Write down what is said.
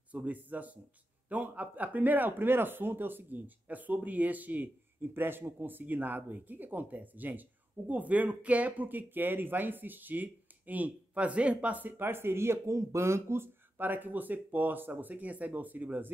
sobre esses assuntos. Então, o primeiro assunto é o seguinte, é sobre este empréstimo consignado aí. O que que acontece, gente? O governo quer porque quer e vai insistir em fazer parceria com bancos para que você possa, você que recebe o Auxílio Brasil,